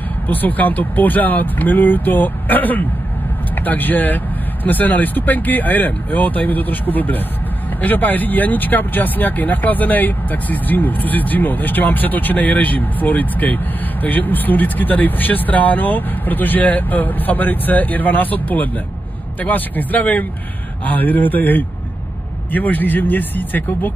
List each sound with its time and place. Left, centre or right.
0.3 s speech: left